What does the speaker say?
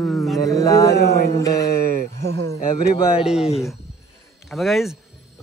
എല്ലാരും ഉണ്ട്, എവറിബഡി. അപ്പൊ ഗൈസ്.